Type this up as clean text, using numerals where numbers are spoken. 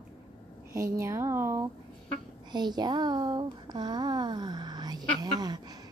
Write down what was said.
Hello. Hello. Ah, yeah.